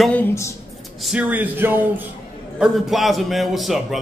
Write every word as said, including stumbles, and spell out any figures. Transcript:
Jones, Serious Jones, Irving Plaza, man. What's up, brother?